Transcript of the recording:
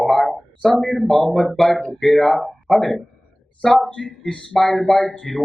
ચૌહાણ, સમીર મોહમ્મદભાઈ બુકેરા અને સાજિદ ઇસ્માઇલભાઈ જીરુ.